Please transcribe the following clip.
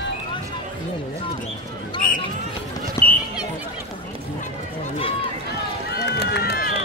Yeah, they love the basketball.